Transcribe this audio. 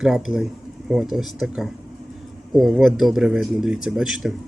Краплень. От, ось така. О, от добре видно, дивіться, бачите?